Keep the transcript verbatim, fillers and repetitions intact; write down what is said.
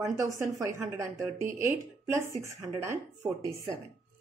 One thousand five hundred and thirty eight plus six hundred and forty seven.